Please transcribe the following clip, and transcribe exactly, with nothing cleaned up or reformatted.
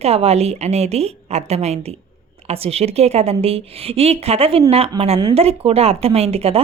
కావాలి అనేది అర్థమైంది. ఆ శిష్యుడికే కాదండి, ఈ కథ విన్న మనందరికి కూడా అర్థమైంది కదా.